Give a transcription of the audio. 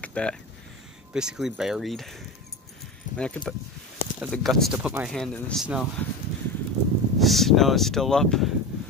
Look at that. Basically buried. I mean, I have the guts to put my hand in the snow. Snow is still up.